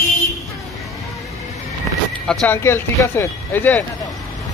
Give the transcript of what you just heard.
আচ্ছা আঙ্কেল, ঠিক আছে, এই যে।